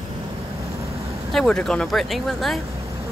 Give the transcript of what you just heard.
They would have gone to Brittany, wouldn't they?